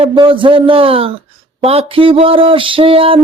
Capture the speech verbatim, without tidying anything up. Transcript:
বোঝে না, পাখি বড় শেয়ানা।